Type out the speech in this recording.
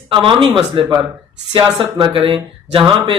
अवामी मसले पर सियासत न करें। जहां पे।